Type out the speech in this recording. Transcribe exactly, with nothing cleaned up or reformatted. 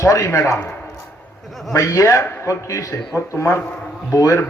Sorry madam, ভাইয়া কি হয়েছে? তোমার বউয়ের।